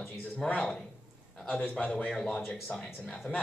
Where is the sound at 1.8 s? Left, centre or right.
Left.